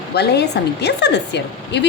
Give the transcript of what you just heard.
ವಲಯ ಸಮಿತಿಯ ಸದಸ್ಯರು.